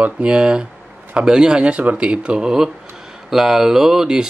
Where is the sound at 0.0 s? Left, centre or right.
Right.